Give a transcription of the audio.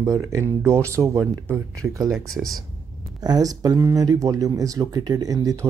In dorsoventricular axis. As pulmonary volume is located in the